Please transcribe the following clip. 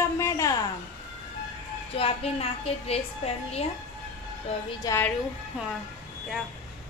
Madam जो अभी नहा के ड्रेस पहन लिया, तो अभी जा रही हूँ। हाँ, क्या।